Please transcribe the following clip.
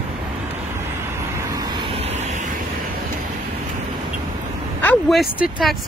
I waste tax.